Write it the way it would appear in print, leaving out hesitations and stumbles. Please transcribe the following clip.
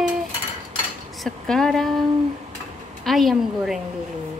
Sekarang ayam goreng dulu.